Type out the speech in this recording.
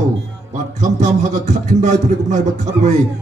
Bad khamtam ha ka 19 tarik u bnai ba 11.